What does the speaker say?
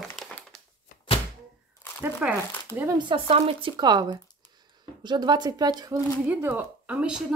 Тепер дивимося саме цікаве. Вже 25 хвилин відео, а ми ще